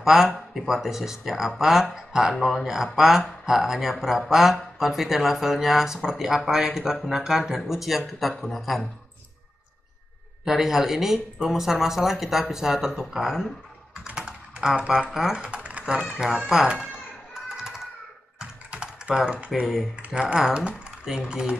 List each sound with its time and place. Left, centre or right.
0.0 s speech: centre
10.4 s speech: centre
13.9 s typing: centre
15.1 s speech: centre
15.4 s typing: right
15.9 s speech: centre
17.3 s typing: centre
18.7 s typing: right
19.6 s speech: centre
20.3 s speech: centre